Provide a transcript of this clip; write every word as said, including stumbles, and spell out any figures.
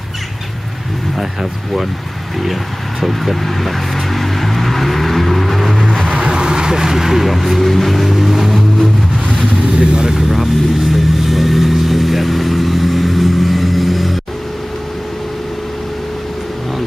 I have one beer token left. fifty p off. You gotta grab these things while you can still get them. On.